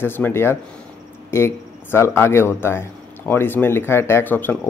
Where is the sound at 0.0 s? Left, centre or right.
Centre.